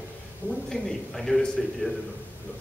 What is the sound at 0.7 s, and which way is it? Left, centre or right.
A man's voice, centre.